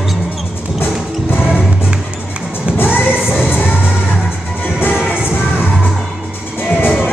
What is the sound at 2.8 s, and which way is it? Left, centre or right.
Music, left.